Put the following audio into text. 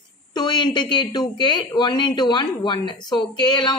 2 into k 2k, 1 into 1 1. So k எல்லாம்.